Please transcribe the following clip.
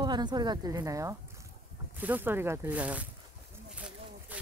하는 소리가 들리네요. 기도 소리가 들려요.